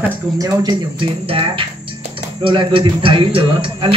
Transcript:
Thạch cùng nhau trên những phiến đá. Rồi là người tìm thấy lửa. Anh.